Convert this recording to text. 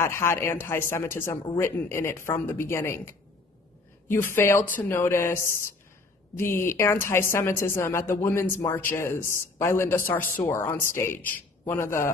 Had anti-Semitism written in it from the beginning. You failed to notice the anti-Semitism at the women's marches by Linda Sarsour on stage, one of the